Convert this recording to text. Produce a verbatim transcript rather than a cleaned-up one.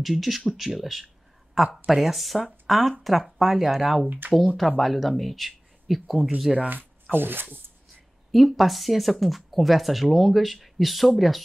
De discuti-las. A pressa atrapalhará o bom trabalho da mente e conduzirá ao erro. Impaciência com conversas longas e sobre